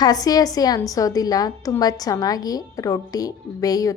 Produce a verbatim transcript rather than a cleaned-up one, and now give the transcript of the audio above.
ಹಸಿ ಹಸಿ ಅನಿಸೋದಿಲ್ಲ, ತುಂಬ ಚೆನ್ನಾಗಿ ರೊಟ್ಟಿ ಬೇಯುತ್ತೆ.